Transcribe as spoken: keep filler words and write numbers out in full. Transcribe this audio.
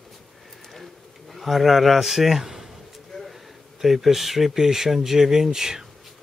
Ararasy. Tapestry pięćdziesiąt dziewięć.